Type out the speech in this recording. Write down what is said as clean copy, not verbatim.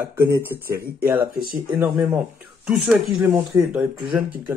À connaître cette série et à l'apprécier énormément. Tous ceux à qui je l'ai montré, dans les plus jeunes qui ne connaissent